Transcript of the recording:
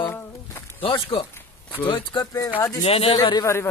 Тошко! Той тук пее, ади. Не, не, вари, вари, вари.